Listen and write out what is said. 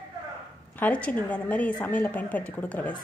அரைச்சி நீங்கள் அந்த மாதிரி சமையலை பயன்படுத்தி கொடுக்குற.